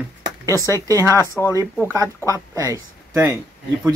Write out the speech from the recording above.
Eu sei que tem ração ali por causa de 4 pés. Tem. E por